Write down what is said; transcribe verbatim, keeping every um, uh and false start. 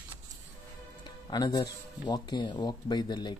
Another walk, walk by the lake.